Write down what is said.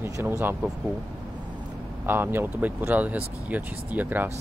Zničenou zámkovku a mělo to být pořád hezký a čistý a krásný.